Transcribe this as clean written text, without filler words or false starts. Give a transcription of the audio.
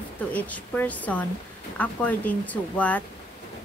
To each person according to what